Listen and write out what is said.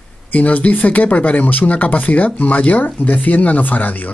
Y nos dice que preparemos una capacidad mayor de 100 nanofaradios.